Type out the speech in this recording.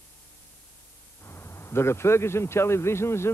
There are Ferguson televisions and